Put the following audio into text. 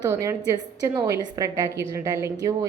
തോന്നിയോണ്ട് just ഒന്ന് oil spread ആക്കിയിട്ടുണ്ട്. അല്ലെങ്കിൽ.